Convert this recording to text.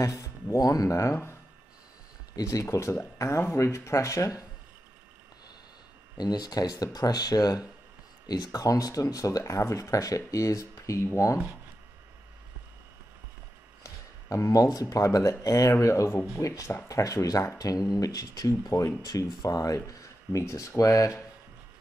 F1 now is equal to the average pressure. In this case, the pressure is constant, so the average pressure is P1, and multiply by the area over which that pressure is acting, which is 2.25 meters squared.